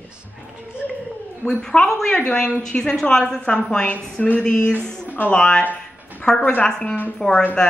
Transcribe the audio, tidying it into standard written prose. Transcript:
We probably are doing cheese enchiladas at some point, smoothies a lot. Parker was asking for the